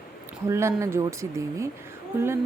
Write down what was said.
ಹುಲ್ಲನ್ನು ಜೋಡಿಸಿದ್ದೀವಿ. ಹುಲ್ಲನ್ನು.